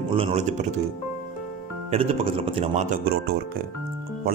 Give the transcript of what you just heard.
உள்ள நுழைஞ்ச பிறகு இடது பக்கத்தில் பார்த்தீங்கன்னா மாதா குரோட்டோ இருக்குது.